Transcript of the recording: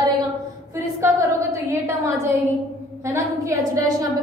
रहेगा। फिर इसका करोगे तो ये टर्म आ जाएगी, है ना, क्योंकि एच डैश यहाँ पे।